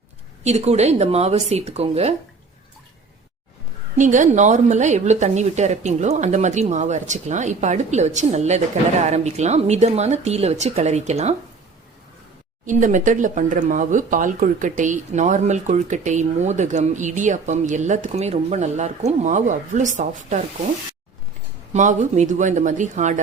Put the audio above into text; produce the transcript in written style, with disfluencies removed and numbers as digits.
இது கூட இந்த மாவை சேர்த்துக்கோங்க. நீங்க நார்மலா எவ்வளவு தண்ணி விட்டு அரைப்பீங்களோ அந்த மாதிரி மாவு அரைச்சிக்கலாம். இப்ப அடுப்புல வச்சு நல்லா இதை கிளற ஆரம்பிக்கலாம். மிதமான தீயில வச்சு கிளறிக்கலாம். இந்த மெத்தட்ல பண்ற மாவு பால் கொழுக்கட்டை, நார்மல் கொழுக்கட்டை, மோதகம், இடியாப்பம் எல்லாத்துக்குமே ரொம்ப நல்லா இருக்கும். மாவு அவ்வளோ சாஃப்டா இருக்கும். மாவு மெதுவா இந்த மாதிரி ஹார்டா.